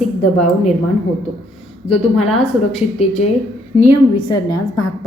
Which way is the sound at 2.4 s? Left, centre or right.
Left.